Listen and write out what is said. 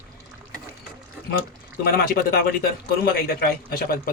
मग तुम्हाला माझी पद्धत आवडली तर करून बघा एकदा ट्राय अशा.